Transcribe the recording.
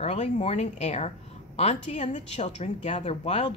Early morning air, Auntie and the children gather wild